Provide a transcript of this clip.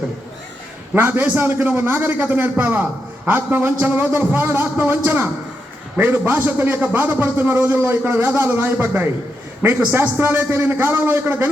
నా దేశానికి నువ్వు నాగరికత నేర్పావా? ఆత్మవంచన రూథర్ఫోర్డ్, ఆత్మవంచన. మీరు భాష తెలియక బాధపడుతున్న రోజుల్లో ఇక్కడ వేదాలు రాయబడ్డాయి. మీకు శాస్త్రాలే తెలియని కాలంలో ఇక్కడ.